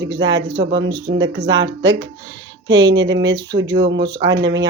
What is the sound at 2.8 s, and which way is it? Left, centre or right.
Speech, right.